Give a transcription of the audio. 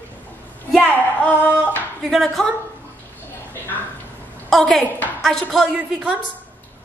Yeah, you're gonna come? Okay, I should call you if he comes?